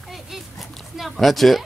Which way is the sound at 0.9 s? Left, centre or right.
Centre.